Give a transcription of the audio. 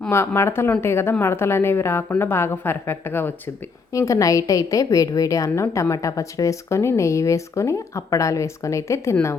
మడతలు ఉంటాయి కదా, మడతలు అనేవి రాకుండా బాగా పర్ఫెక్ట్గా వచ్చింది. ఇంకా నైట్ అయితే వేడివేడి అన్నం టమాటా పచ్చడి వేసుకొని, నెయ్యి వేసుకొని, అప్పడాలు వేసుకొని అయితే తిన్నాము.